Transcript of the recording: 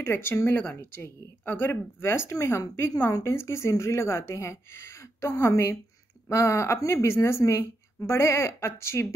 Direction में लगानी चाहिए। अगर वेस्ट में हम बिग माउंटेन्स की सीनरी लगाते हैं तो हमें अपने बिजनेस में बड़े अच्छी।